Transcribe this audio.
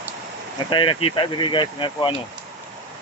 Natay nakita diri guys nga ko ano.